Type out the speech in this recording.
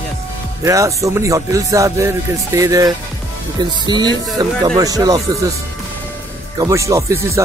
There are so many hotels are there. You can stay there. You can see some commercial offices. Commercial offices.